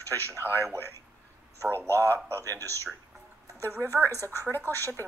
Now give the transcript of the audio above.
Highway for a lot of industry. The river is a critical shipping